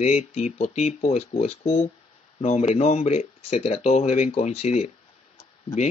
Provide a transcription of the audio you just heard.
ID, tipo, tipo, SKU, SKU, nombre, nombre, etcétera. Todos deben coincidir. Bien.